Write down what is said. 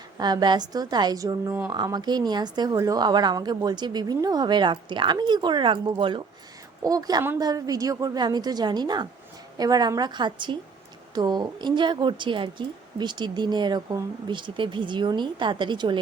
ব্যস্ত, তাই জন্য আমাকেই নিয়ে আসতে হলো। আবার আমাকে বলছে বিভিন্নভাবে রাখতে, আমি কি করে রাখবো বলো? ও কেমনভাবে ভিডিও করবে আমি তো জানি না। এবার আমরা খাচ্ছি, তো এনজয় করছি আর কি। বৃষ্টির দিনে এরকম বৃষ্টিতে ভিজিও নি, তাড়াতাড়ি চলে।